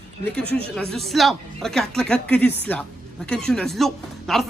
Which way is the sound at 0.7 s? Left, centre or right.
Centre.